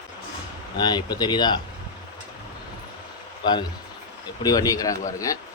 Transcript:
இப்போ தெரியுதா பாருங்கள், எப்படி பண்ணிக்கிறாங்க பாருங்கள்.